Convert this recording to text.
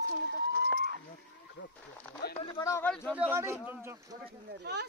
टोली बडा अगाडि, टोली अगाडि।